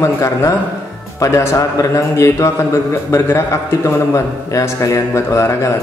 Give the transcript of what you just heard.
Karena pada saat berenang dia itu akan bergerak aktif teman-teman. Ya, sekalian buat olahraga lah.